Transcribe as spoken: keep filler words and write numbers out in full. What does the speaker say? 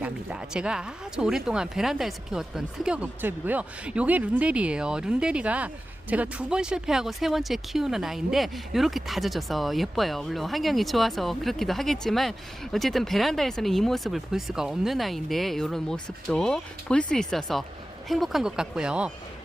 합니다. 제가 아주 오랫동안 베란다에서 키웠던 특역옥접이고요. 요게 룬데리예요. 룬데리가 제가 두 번 실패하고 세 번째 키우는 아이인데 이렇게 다져져서 예뻐요. 물론 환경이 좋아서 그렇기도 하겠지만 어쨌든 베란다에서는 이 모습을 볼 수가 없는 아이인데 이런 모습도 볼 수 있어서 행복한 것 같고요.